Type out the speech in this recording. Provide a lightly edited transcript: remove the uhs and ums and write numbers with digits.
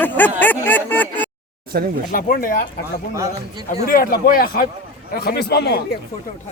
అట్లా పోండి, అట్లా పోండి. ఆ వీడియో అట్లా పోయా ఖబీస్ మామ.